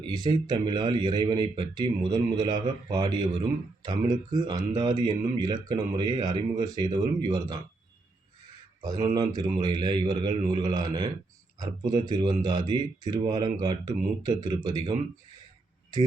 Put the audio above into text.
இசைத்தமிழால் இறைவனை பற்றி முதன் முதலாக பாடியவரும் தமிழுக்கு அந்தாதி என்னும் இலக்கண முறையை அறிமுகம் செய்தவரும் இவர்தான். 11ஆம் திருமுறையில் இவர்கள் நூல்களான அற்புத திருவந்தாதி, திருவாலங்காட்டு மூத்த திருப்பதிகம்,